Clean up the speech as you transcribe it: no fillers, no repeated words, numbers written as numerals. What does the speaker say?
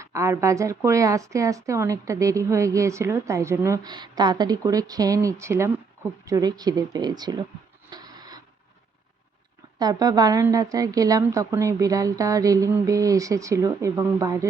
আর বাজার করে আসতে আসতে অনেকটা দেরি হয়ে গিয়েছিলো, তাই জন্য তাড়াতাড়ি করে খেয়ে নিচ্ছিলাম, খুব জোরে খিদে পেয়েছিল। তারপর বারান্দাটায় গেলাম, তখন এই বিড়ালটা রেলিং বেয়ে এসেছিলো এবং বাইরের।